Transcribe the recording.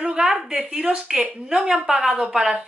Lugar, deciros que no me han pagado para hacer